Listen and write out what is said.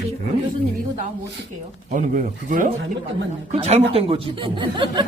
교수님 이거 나오면 어떡해요? 아니 왜요? 그거요? 그건 잘못된 거지 뭐.